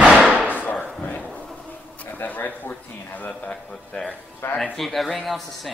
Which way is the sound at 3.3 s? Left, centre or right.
Centre.